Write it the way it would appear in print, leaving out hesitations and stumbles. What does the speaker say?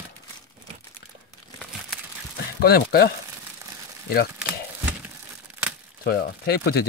꺼내볼까요? 이렇게. 좋아요. 테이프.